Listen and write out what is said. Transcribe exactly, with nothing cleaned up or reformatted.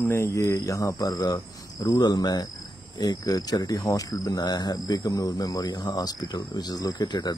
हमने ये यहाँ पर रूरल में एक चैरिटी हॉस्पिटल बनाया है, Begum Noor Memorial Hospital, which is located at.